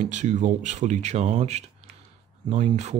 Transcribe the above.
2 volts fully charged, 9